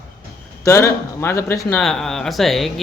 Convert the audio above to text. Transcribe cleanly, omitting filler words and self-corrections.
तर माझा प्रश्न असा आहे की.